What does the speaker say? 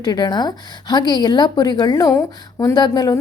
ಇಡೋಣ. ಹಾಗೆ ಎಲ್ಲ ಪುರಿಗಳನ್ನು ಒಂದಾದ್ಮೇಲೆ ಒಂದು.